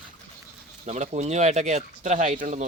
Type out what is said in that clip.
നമ്മുടെ കുഞ്ഞുമായിട്ടൊക്കെ എത്ര ഹൈറ്റ് ഉണ്ടെന്ന്.